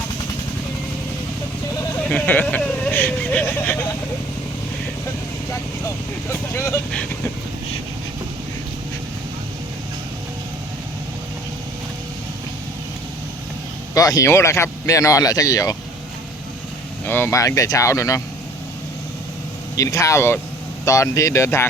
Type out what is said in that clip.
ก็หิวแล้วครับแน่นอนแหละช่างเหี่ยว โอ้มาตั้งแต่เช้าหนูเนาะ กินข้าวตอนที่เดินทาง